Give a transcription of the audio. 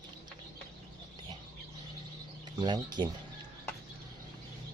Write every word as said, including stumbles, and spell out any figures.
กำลังกิน